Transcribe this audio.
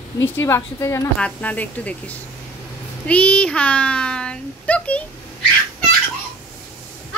মিষ্টির বাক্সতে যেন হাত না দিয়ে একটু দেখিস। রিহান টুকি।